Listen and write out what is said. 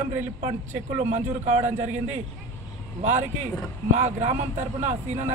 Relief fund చెక్కులు మంజూరు కావడం జరిగింది. వారికి మా గ్రామం తరపున సీనన్న.